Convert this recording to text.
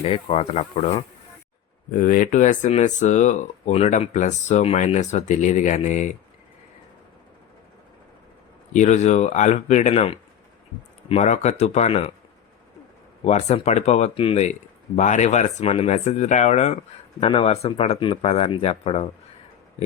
కోతలప్పుడు. వేటు SMS ఉండడం plus minus తెలియదు కానీ ఈరోజు అల్పపీడనం, మరొక తుఫాను, వర్షం పడిపోతుంది, భారీ వర్షం అని మెసేజ్ రావడం, నాన్న వర్షం పడుతుంది పద అని చెప్పడం.